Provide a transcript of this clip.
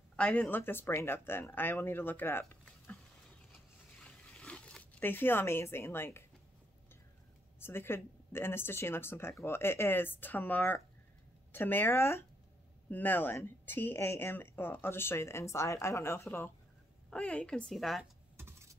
I didn't look this brand up then. I will need to look it up. They feel amazing. Like, so they could, and the stitching looks impeccable. It is Tamara Melon. T-A-M, well, I'll just show you the inside. I don't know if it'll, oh yeah, you can see that.